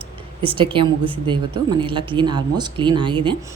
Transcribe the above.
ಇಷ್ಟಕ್ಕೆ ಮುಗಿಸಿದ್ದೆ ಇವತ್ತು. ಮನೆಯೆಲ್ಲ clean, almost clean ಆಗಿದೆ.